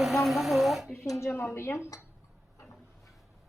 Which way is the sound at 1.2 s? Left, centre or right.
Left.